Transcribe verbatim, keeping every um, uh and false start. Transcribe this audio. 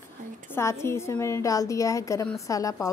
साथ ही इसमें मैंने डाल दिया है गरम मसाला पाउडर।